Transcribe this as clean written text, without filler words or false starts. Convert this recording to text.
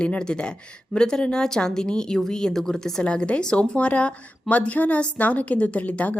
ನಡೆದಿದೆ. ಮೃತರನ್ನ ಚಾಂದಿನಿ, ಯುವಿ ಎಂದು ಗುರುತಿಸಲಾಗಿದೆ. ಸೋಮವಾರ ಮಧ್ಯಾಹ್ನ ಸ್ನಾನಕ್ಕೆಂದು ತೆರಳಿದ್ದಾಗ.